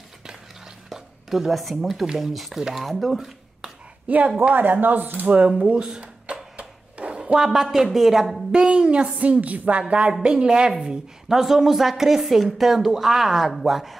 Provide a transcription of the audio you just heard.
Tudo assim muito bem misturado. E agora nós vamos, com a batedeira bem assim devagar, bem leve, nós vamos acrescentando a água.